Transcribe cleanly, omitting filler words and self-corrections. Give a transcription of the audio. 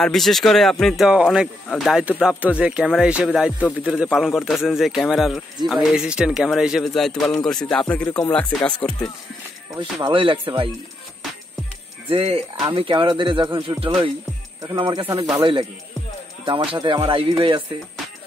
আর বিশেষ করে আপনি তো অনেক দায়িত্বপ্রাপ্ত, যে ক্যামেরা হিসেবে দায়িত্ব ভিতরে যে পালন করতেছেন, যে ক্যামেরার আমি অ্যাসিস্ট্যান্ট ক্যামেরা হিসেবে দায়িত্ব পালন করছি, তো আপনার কিরকম লাগছে কাজ করতে? অবশ্যই ভালোই লাগছে ভাই। যে আমি ক্যামেরা ধরে যখন শুটটা লই তখন আমার কাছে অনেক ভালোই লাগে। তো আমার সাথে আমার আইবি ভাই আছে।